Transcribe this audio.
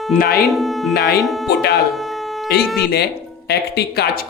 99 portal. এই দিনে একটি কাজ।